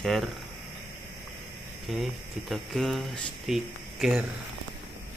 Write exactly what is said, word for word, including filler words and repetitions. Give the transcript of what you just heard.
Oke, kita ke stiker.